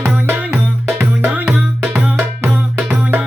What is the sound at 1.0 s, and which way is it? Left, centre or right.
Music, right.